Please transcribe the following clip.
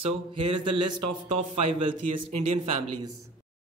So here is the list of top 5 wealthiest Indian families.